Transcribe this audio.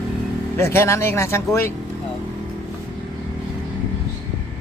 เหลือแค่นั้นเองนะช่างกุ้ย ครับ